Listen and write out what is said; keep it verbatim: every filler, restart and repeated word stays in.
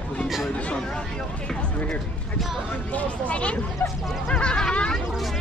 Enjoy the sun. Right here.